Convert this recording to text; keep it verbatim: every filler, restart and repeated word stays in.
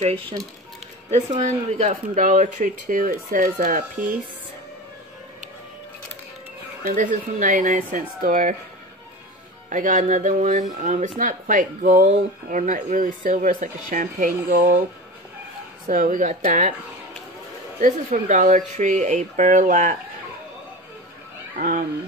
This one we got from Dollar Tree too. It says uh, peace. And this is from ninety-nine cent store. I got another one. Um, it's not quite gold or not really silver. It's like a champagne gold. So we got that. This is from Dollar Tree, a burlap um,